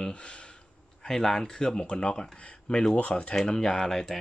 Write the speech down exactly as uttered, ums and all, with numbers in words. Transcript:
ให้ร้านเคลือบหมวกกันน็อกอ่ะไม่รู้ว่าเขาใช้น้ำยาอะไรแต่